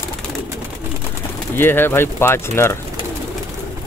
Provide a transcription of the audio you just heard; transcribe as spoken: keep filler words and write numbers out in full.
ये है भाई पांच नर।